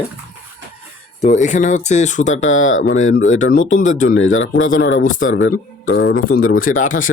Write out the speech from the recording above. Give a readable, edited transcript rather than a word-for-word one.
তো এখানে হচ্ছে সুতাটা মানে এটা নতুনদের জন্য, যারা পুরাতন ওরা বুঝতে পারবেন, তো নতুনদের বলছি এটা 28।